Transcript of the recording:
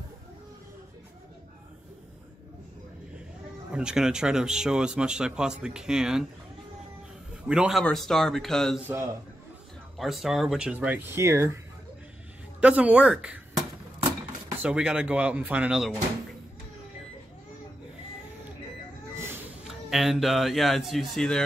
I'm just gonna try to show as much as I possibly can. We don't have our star because our star, which is right here, doesn't work. So we gotta go out and find another one. And yeah, as you see there,